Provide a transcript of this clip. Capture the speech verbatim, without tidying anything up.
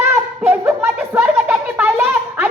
Facebook मध्ये स्वर्ग त्यांनी पाहिले. आणि.